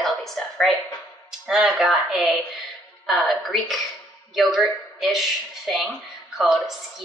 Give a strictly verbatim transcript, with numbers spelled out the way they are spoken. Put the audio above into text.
Healthy stuff, right? And then I've got a uh, Greek yogurt-ish thing called Ski.